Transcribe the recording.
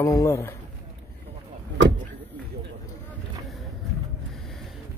Balonlari.